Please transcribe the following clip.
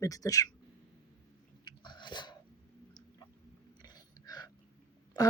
Hikmetidir.